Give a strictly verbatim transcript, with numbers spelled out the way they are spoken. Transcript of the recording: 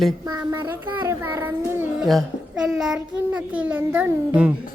മാമരക്കാര് പറഞ്ഞില്ലേ, വെള്ളർക്കിണ്ണത്തിലെന്തുണ്ട്?